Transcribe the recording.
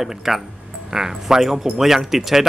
เหมือนกัน ไฟของผมก็ยังติดใช้ไ